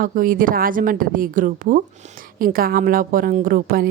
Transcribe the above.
ఇది రాజమండ్రిది గ్రూపు, ఇంకా అమలాపురం గ్రూప్ అని.